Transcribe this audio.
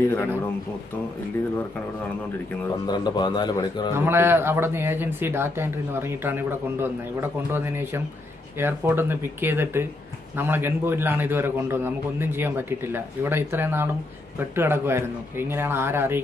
ഇല്ലീഗലാണ് ഇവിടെ മൊത്തം ഇല്ലീഗൽ വർക്കാണ് ഇവിടെ നടന്നുകൊണ്ടിരിക്കുന്നത്. 12-14 മണിക്കൂറാണ്. നമ്മളെ അവിടെ നിന്ന് agency data entry എന്ന് പറഞ്ഞിട്ടാണ് ഇവിടെ കൊണ്ടുവന്നത്. ഇവിടെ കൊണ്ടുവന്നതിന് ശേഷം എയർപോർട്ടിൽ നിന്ന് പിക്ക് ചെയ്തിട്ട് നമ്മളെ ഗൺപോയിന്റിലാണ് ഇതുവരെ കൊണ്ടുവന്നത്. നമുക്കൊന്നും ചെയ്യാൻ പറ്റിയിട്ടില്ല. ഇവിടെ ഇത്രയും നാളും പെട്ട് കിടക്കുമായിരുന്നു. എങ്ങനെയാണ് ആരെ?